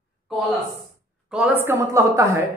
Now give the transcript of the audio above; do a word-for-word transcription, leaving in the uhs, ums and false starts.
Callus, callus का मतलब होता है।